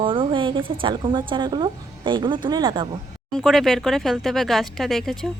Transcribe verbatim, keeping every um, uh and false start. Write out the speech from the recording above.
বড় হয়ে গেছে চাল কুমড়ার চারাগুলো, তাই এগুলো তুলে লাগাবো। করে বের করে ফেলতে হবে গাছটা, দেখেছো?